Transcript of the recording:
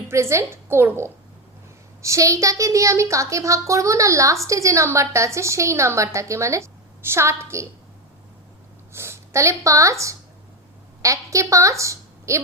Represent করব। সেইটাকে দিয়ে আমি কাকে ভাগ করব না, লাস্টে যে নাম্বারটা আছে সেই নাম্বারটাকে, মানে 60কে। তাহলে 5, 1কে 5।